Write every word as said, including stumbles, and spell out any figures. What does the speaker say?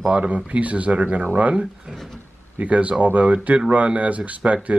Bottom of pieces that are gonna run, because although it did run as expected,